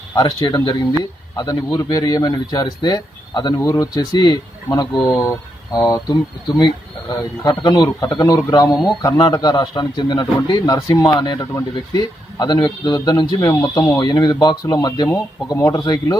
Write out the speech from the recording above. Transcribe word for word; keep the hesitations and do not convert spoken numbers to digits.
Arrest చేయడం జరిగింది. అతని ఊరు పేరు ఏమైనా విచారిస్తే అతని ఊరు వచ్చేసి మనకు ఆ, తుమ్ తుమి ఆ, కటకనూరు కటకనూరు గ్రామము, కర్ణాటక రాష్ట్రానికి చెందినటువంటి నరసింహ అనేటటువంటి వ్యక్తి. అతని వ్యక్తి వద్ద నుంచి మేము మొత్తము ఎనిమిది బాక్సుల మద్యము, ఒక మోటార్ సైకిల్.